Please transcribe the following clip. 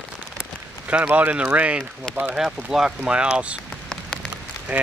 Kind of out in the rain. I'm about a half a block from my house.